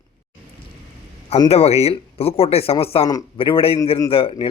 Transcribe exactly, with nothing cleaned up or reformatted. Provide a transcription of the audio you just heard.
அந்த வகையில் புதுக்கோட்டை சமஸ்தானம் விரிவடைந்திருந்த.